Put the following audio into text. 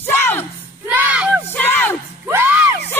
Shout! Cry! Shout! Cry!